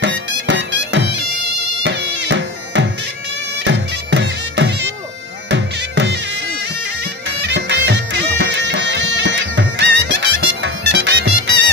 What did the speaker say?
(no speech)